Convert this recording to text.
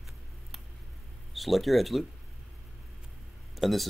Select your edge loop, and this